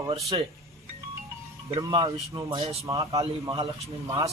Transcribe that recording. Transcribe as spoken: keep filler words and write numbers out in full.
વર્ષે બ્રહ્મા, વિષ્ણુ, મહેશ, મહાકાલી, મહાલક્ષ્મી, મહા.